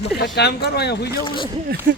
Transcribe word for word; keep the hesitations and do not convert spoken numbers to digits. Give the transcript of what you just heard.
એક કામ કરો, અહીંયા હુઈ જવું.